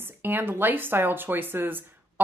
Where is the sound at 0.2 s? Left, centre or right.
Right.